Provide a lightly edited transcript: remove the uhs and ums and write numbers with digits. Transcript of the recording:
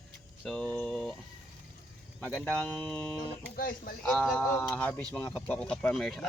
So magandang Ito na po guys, maliit lang oh. Harvest mga kapwa ko ka-farmers.